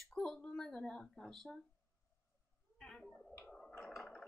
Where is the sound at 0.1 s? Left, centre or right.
Centre.